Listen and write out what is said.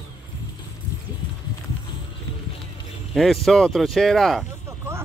Eso, trochera. Nos tocó.